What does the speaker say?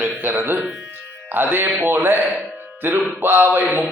இருக்கிறது. அதே போல திருப்பாவை.